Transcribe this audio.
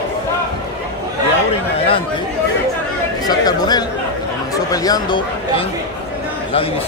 De ahora en adelante, Isaac Carbonell, que comenzó peleando en la división.